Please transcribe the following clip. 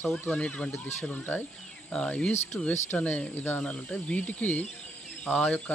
South అనేటువంటి దిశలు ఉంటాయి. ఈస్ట్ వెస్ట్ అనే విధానాలు ఉంటాయి. వీటికి ఆ యొక్క.